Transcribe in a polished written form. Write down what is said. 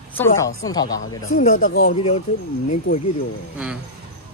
宋朝搞个的。宋朝大搞个了，这唔能过去了。嗯。